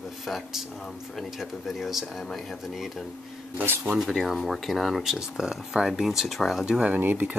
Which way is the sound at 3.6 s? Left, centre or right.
Right.